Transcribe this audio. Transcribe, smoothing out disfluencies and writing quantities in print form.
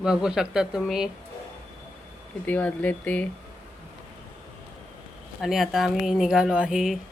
बघू शकता तुम्ही किती वाजले ते. आणि आता आम्ही निघालो आहे.